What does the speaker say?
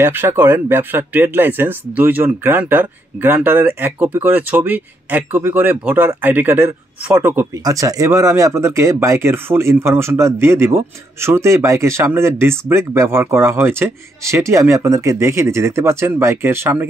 ব্যবসা করেন, ব্যবসার ট্রেড লাইসেন্স, দুইজন গ্রান্টার, গ্রান্টারের এক কপি করে ছবি, এক কপি করে ভোটার আইডি কার্ডের ফটোকপি। আচ্ছা, এবার আমি আপনাদেরকে বাইকের ফুল ইনফরমেশনটা দিয়ে দিব। শুরুতেই বাইকের সামনে যে ডিস্ক ব্রেক ব্যবহার করা হয়েছে সেটি আমি আপনাদেরকে দেখিয়ে দিচ্ছি। দেখতে পাচ্ছেন বাইকের সামনে।